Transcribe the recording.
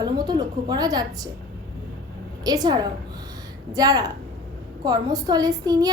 মতো লক্ষ্য করা যাচ্ছে। এছাড়াও যারা কর্মস্থলে সিনিয়র।